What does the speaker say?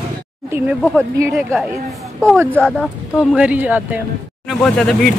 Canteen में बहुत भीड़ है गाइस, बहुत ज़्यादा, तो हम घर ही जाते हैं। बहुत ज़्यादा भीड़।